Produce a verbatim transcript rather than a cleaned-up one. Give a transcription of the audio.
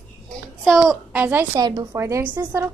So, as I said before, there's this little